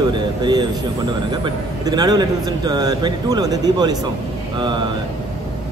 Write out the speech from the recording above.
ஒரு பெரிய விஷயம் கொண்டு வராங்க. பட் இதுக்கு நடுவில் 2022ல் வந்து தீபாவளி சாங்.